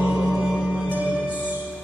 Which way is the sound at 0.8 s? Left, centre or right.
Right.